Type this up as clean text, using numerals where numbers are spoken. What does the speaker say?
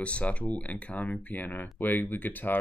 A subtle and calming piano where the guitar.